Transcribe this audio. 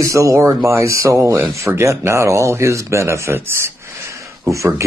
The Lord, my soul, and forget not all his benefits, who forgives